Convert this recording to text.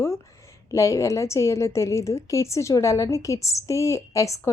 Live ఎలా చేయాలో తెలీదు. కిడ్స్ చూడాలని కిడ్స్ని ఎస్కార్ట్.